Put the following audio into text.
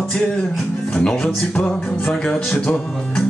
Non, je ne suis pas un gars de chez toi.